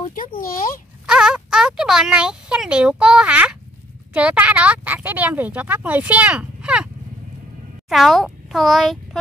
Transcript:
Chút nhé. Cái bọn này khen điệu cô hả? Chờ ta đó, ta sẽ đem về cho các người xem. Xấu, thôi.